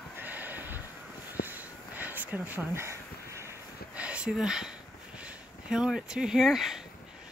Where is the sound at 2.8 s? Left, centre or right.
Right.